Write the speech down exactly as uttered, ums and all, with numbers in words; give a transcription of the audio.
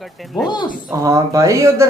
Boss? हाँ भाई, उधर।